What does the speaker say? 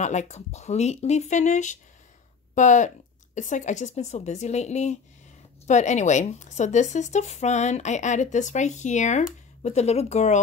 Not like completely finished, but it's like I just been so busy lately. But anyway, so this is the front. I added this right here with the little girl.